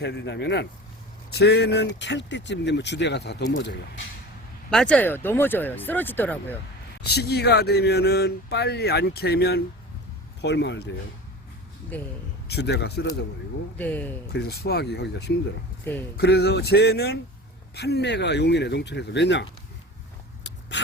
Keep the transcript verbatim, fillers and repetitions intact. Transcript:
해야 되냐면은 쟤는 캘 때쯤 되면 주대가 다 넘어져요. 맞아요. 넘어져요. 쓰러지더라고요. 시기가 되면은 빨리 안 캐면 벌말 돼요. 네. 주대가 쓰러져 버리고 네. 그래서 수확이 하기가 힘들어. 네. 그래서 쟤는 판매가 용이네, 농촌에서. 왜냐?